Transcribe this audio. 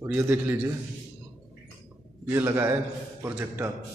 और ये देख लीजिए, ये लगा है प्रोजेक्टर।